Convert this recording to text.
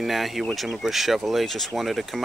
Now here with Jim Brish Chevrolet. Just wanted to come